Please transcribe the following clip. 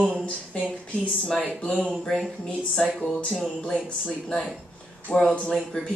Think peace might bloom, brink, meet, cycle, tune, blink, sleep, night. Worlds link, repeat.